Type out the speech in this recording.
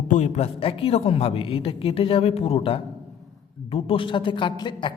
দুটো এ প্লাস। একই রকমভাবে এইটা কেটে যাবে পুরোটা, দুটোর সাথে কাটলে।